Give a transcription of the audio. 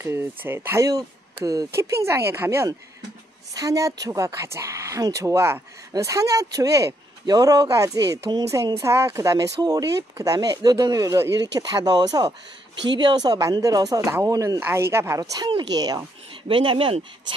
제 다육 그 키핑장에 가면 산야초가 가장 좋아. 산야초에 여러 가지 동생사, 그 다음에 소립, 그 다음에 이렇게 다 넣어서 비벼서 만들어서 나오는 아이가 바로 창흑이에요. 왜냐면